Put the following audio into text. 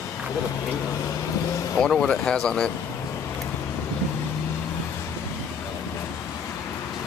Look at the paint on it. I wonder what it has on it.